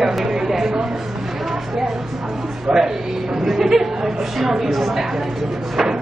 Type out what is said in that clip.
Go ahead.